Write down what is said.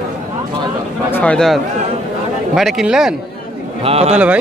6 দাঁত। ভাইটা কিনলেন? কত হলো ভাই?